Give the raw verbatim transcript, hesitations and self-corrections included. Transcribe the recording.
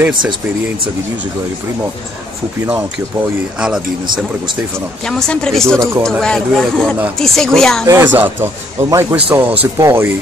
Terza esperienza di musical, il primo fu Pinocchio, poi Aladdin, sempre con Stefano. Abbiamo sempre visto tutto, con, guarda. Con, ti seguiamo. Con, esatto, ormai questo, se poi.